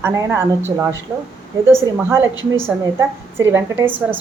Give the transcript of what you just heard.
అనైనా అనొచ్చు లాస్ట్లో. ఏదో శ్రీ మహాలక్ష్మి సమేత శ్రీ వెంకటేశ్వర.